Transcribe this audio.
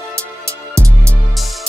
(no speech)